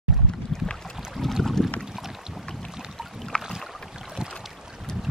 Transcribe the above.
(no speech)